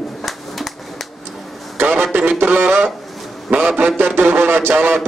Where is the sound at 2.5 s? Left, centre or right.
Right.